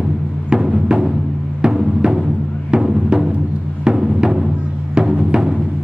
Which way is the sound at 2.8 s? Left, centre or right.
Centre.